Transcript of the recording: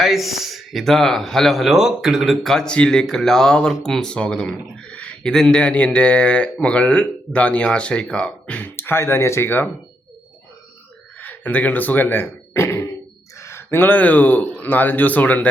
Guys, ഇതാ hello hello കിടുകിട് കാച്ചിയിലേക്ക് എല്ലാവർക്കും സ്വാഗതം. ഇതെന്റെ അനിയന്റെ മകൾ ദാനിയ ഷൈഖ. ഹായ് ദാനിയ ഷൈഖ, എന്തൊക്കെയുണ്ട്, സുഖല്ലേ? നിങ്ങൾ 4-5 ദിവസം ഇവിടെ.